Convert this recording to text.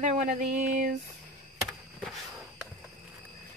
Another one of these.